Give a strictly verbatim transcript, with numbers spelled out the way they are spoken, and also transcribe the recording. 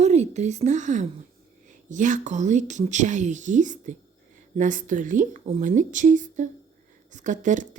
Корито із ногами. Я коли кінчаю їсти, на столі у мене чисто. Скатертина.